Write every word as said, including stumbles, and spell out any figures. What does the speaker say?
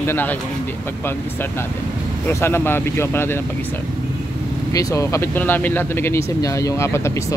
Na kung hindi pag pag-start natin. Pero sana ma-videoan pa natin ang pag-start. Okay, so kabit muna namin lahat ng mechanism niya, yung apat na piston.